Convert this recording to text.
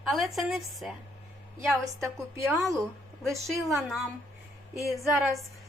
Але це не все. Я ось таку піалу лишила нам. І зараз.